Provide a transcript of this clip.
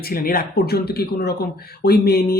ছিলেন? এর আগ পর্যন্ত কি কোনো রকম ওই মেয়ে নিয়ে?